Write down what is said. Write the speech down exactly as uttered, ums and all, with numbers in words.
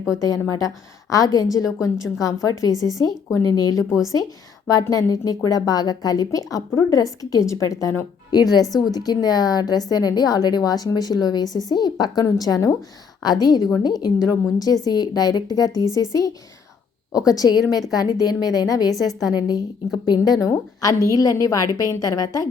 అయిపోతాయి అనమాట. ఆ గంజిలో కొంచెం కంఫర్ట్ వేసేసి కొన్ని నీళ్లు పోసి వాటిని అన్నిటినీ కూడా బాగా కలిపి అప్పుడు డ్రెస్కి గంజి పెడతాను. ఈ డ్రెస్ ఉతికిన డ్రెస్సేనండి, ఆల్రెడీ వాషింగ్ మెషిన్లో వేసేసి పక్కన ఉంచాను. అది ఇదిగోండి ఇందులో ముంచేసి డైరెక్ట్గా తీసేసి ఒక చైర్ మీద కానీ దేని మీదైనా వేసేస్తానండి. ఇంకా పిండను. ఆ నీళ్ళన్నీ వాడిపోయిన తర్వాత.